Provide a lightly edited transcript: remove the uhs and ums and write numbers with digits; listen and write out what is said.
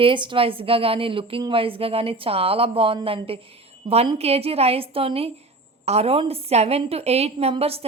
Taste వైజ్గా కానీ looking వైజ్గా కానీ చాలా బాగుందండి. 1 kg రైస్తోని around 7 to 8 members.